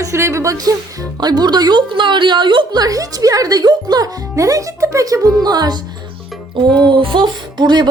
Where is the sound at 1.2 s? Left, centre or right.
Right.